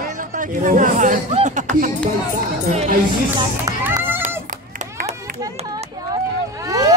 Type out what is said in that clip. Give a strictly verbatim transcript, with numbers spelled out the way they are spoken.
Pero King Balsa. ISIS.